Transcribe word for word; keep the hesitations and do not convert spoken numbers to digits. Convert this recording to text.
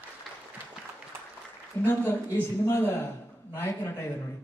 ಇನ್ನೊಂದು ಈ ಸಿನಿಮಾದ ನಾಯಕ ನಟ ಇದೆ ನೋಡಿ.